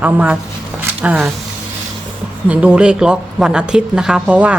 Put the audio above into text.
เอามา ดูเลขล็อกวันอาทิตย์นะคะ เพราะว่า